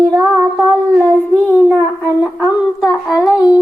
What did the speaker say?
সিরাতাল লাযিনা আন'আমতা।